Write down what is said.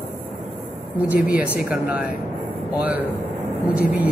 मुझे भी ऐसे करना है और मुझे भी।